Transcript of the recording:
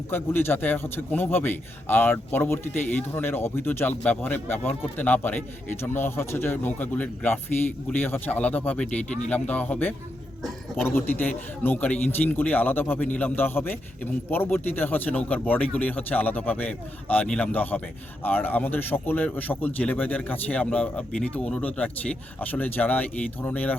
নৌকাগুলি যাতে হচ্ছে কোনোভাবেই আর পরবর্তীতে এই ধরনের অবৈধ জাল ব্যবহার করতে না পারে, এই জন্য হচ্ছে যে নৌকাগুলির গ্রাফিগুলি হচ্ছে আলাদাভাবে ডেটে নিলাম দেওয়া হবে। পরবর্তীতে নৌকার ইঞ্জিনগুলি আলাদাভাবে নিলাম দেওয়া হবে এবং পরবর্তীতে হচ্ছে নৌকার বডিগুলি হচ্ছে আলাদাভাবে নিলাম দেওয়া হবে। আর আমাদের সকল জেলে ভাইদের কাছে আমরা বিনীত অনুরোধ রাখছি, আসলে যারা এই ধরনের